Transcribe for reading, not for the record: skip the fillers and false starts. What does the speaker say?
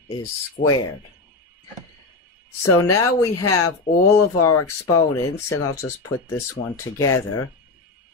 Is squared. So now we have all of our exponents, and I'll just put this one together.